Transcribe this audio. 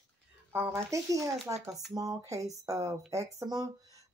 I think he has like a small case of eczema.